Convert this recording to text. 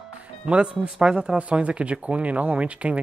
Uma das principais atrações aqui de Cunha, e normalmente quem vem